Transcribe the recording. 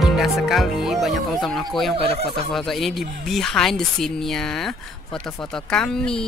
Indah sekali, banyak teman-teman aku yang pada foto-foto ini di behind the scene-nya, foto-foto kami.